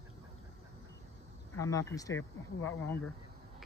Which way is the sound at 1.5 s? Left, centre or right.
Centre.